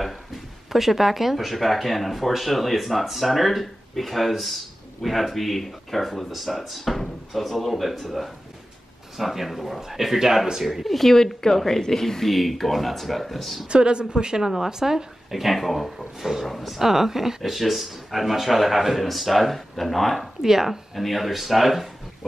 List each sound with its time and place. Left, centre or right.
0.7 s a man's voice: centre
13.7 s speech: right
15.4 s a man's voice: centre
20.4 s a man's voice: centre